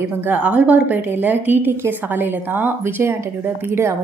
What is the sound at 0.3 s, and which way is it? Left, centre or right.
A woman's voice, centre.